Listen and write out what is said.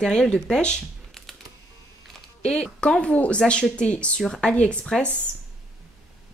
De pêche. Et quand vous achetez sur AliExpress,